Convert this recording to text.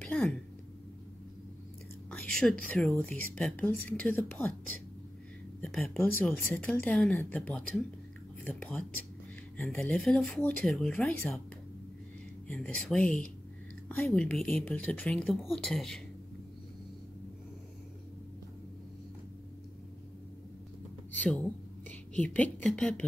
Plan. I should throw these pebbles into the pot. The pebbles will settle down at the bottom of the pot and the level of water will rise up. In this way, I will be able to drink the water. So he picked the pebbles.